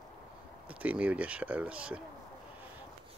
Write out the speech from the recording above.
A Timi ügyes el lesz.